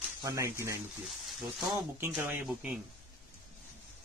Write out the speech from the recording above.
199 rupees। दोस्तों, बुकिंग करवाइए, बुकिंग।